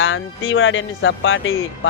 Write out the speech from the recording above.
દાંતીવાડા ડેમની સપાટી.